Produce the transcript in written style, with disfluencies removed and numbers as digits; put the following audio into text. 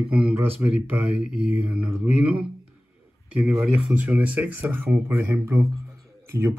Con un Raspberry Pi y un Arduino. Tiene varias funciones extras, como por ejemplo que yo